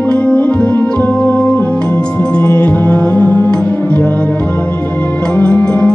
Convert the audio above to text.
มือนดังใจ เสน่หา อยากให้การดา